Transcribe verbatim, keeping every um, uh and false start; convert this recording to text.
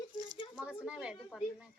मगाच नाही बाई, दुपारी नाही.